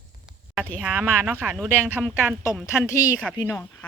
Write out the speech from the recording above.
ที่หามาเนาะค่ะหนูแดงทำการต้มทันทีค่ะพี่น้องค่ะ